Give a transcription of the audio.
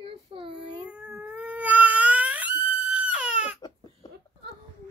You're fine.